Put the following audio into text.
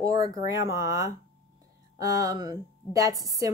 Or a grandma. That's similar.